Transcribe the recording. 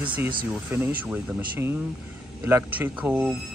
This is your finish with the machine electrical.